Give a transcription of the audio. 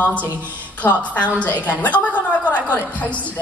Party, Clark found it again. Went, oh my God, no, I've got it, I've got it, posted